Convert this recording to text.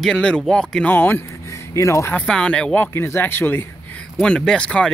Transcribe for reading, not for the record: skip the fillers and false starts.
Get a little walking on. You know, I found that walking is actually one of the best cardio.